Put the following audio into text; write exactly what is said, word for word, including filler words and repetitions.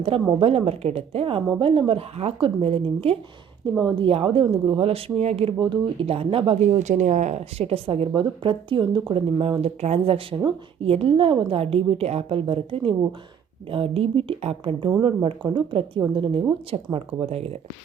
ನಂತರ mobile number ಕೇಳುತ್ತೆ. ಆ ಮೊಬೈಲ್ ನಂಬರ್ ಹಾಕಿದ್ಮೇಲೆ ನಿಮಗೆ ನಿಮ್ಮ ಒಂದು ಯಾವುದೇ ಒಂದು ಗೃಹಲಕ್ಷ್ಮಿ ಆಗಿರ್ಬೋದು, ಇಲ್ಲ ಅನ್ನಭಾಗ್ಯ ಯೋಜನೆಯ ಸ್ಟೇಟಸ್ ಆಗಿರ್ಬೋದು, ಪ್ರತಿಯೊಂದು ಕೂಡ ನಿಮ್ಮ ಒಂದು ಟ್ರಾನ್ಸಾಕ್ಷನು ಎಲ್ಲ ಒಂದು ಆ D B T ಆ್ಯಪಲ್ಲಿ ಬರುತ್ತೆ. ನೀವು D B T ಆ್ಯಪ್ನ ಡೌನ್ಲೋಡ್ ಮಾಡಿಕೊಂಡು ಪ್ರತಿಯೊಂದನ್ನು ನೀವು ಚೆಕ್ ಮಾಡ್ಕೋಬೋದಾಗಿದೆ.